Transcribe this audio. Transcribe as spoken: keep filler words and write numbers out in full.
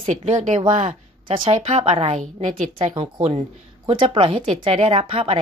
สิทธิ์เลือกได้ว่าจะใช้ภาพอะไรในจิตใจของคุณ คุณจะปล่อยให้จิตใจได้รับภาพอะไร